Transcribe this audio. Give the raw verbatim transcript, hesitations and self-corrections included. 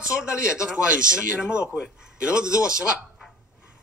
Soo dhaliya, dadku ha heshiiyeen. Inamada kuwe? Inamada de waa Shabaab.